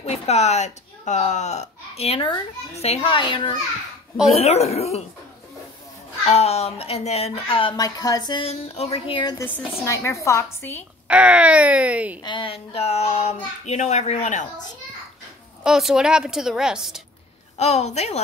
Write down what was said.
We've got Ennard. Say hi, Ennard. Oh. And then my cousin over here. This is Nightmare Foxy. Hey! And you know everyone else. Oh, so what happened to the rest? Oh, they left.